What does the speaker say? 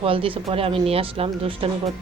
Call দিছে, পরে আমি নিয়ে আসলাম। দুষ্টামি।